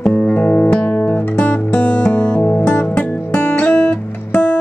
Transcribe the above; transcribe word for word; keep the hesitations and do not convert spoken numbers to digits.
(no speech)